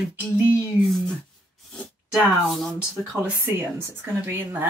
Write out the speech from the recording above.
Gloom down onto the Colosseum, so it's going to be in there.